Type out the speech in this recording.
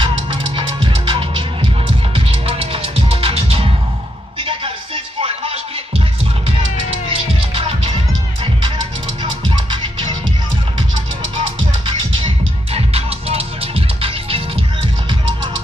Think I got a six for a mosh pit.